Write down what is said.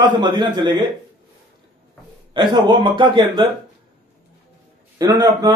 से मदीना चले गए। ऐसा हुआ मक्का के अंदर इन्होंने अपना।